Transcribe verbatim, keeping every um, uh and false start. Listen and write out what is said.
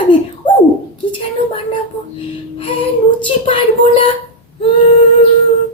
ও কি যেন বানাবো? হ্যাঁ, লুচি পারবো না। উম,